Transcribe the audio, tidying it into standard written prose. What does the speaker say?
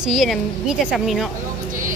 ສີອັນນັ້ນມີແຕ່ສ່ຳນີ້ເນາະ.